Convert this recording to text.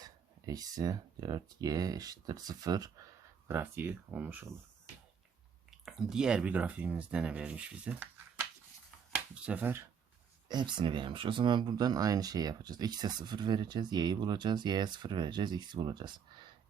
Eksi 4y eşittir 0 grafiği olmuş olur. Diğer bir grafiğimizde ne vermiş bize? Bu sefer hepsini vermiş. O zaman buradan aynı şeyi yapacağız. X'e 0 vereceğiz. Y'yi bulacağız. Y'ye 0 vereceğiz. X'i bulacağız.